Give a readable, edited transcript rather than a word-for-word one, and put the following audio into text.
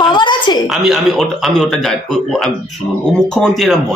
পাওয়ার আছে। আমি ওটা জানি। শুনুন, ও মুখ্যমন্ত্রী এরকম।